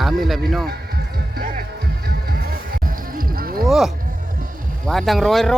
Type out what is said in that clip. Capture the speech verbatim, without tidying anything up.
ามนี่แหละพี่น้อง โอ้ หวานตั้งร้อยร